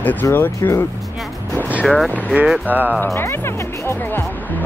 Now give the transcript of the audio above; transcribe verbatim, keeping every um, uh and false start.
It's really cute. Yeah. Check it out. I'm nervous I'm gonna be overwhelmed.